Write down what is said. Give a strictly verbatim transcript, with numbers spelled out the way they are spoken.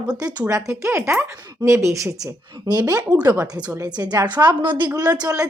পর্বতের চূড়া থেকে এটা নেমে এসেছে, নেমে উল্টো পথে চলেছে। যা সব নদীগুলো চলে।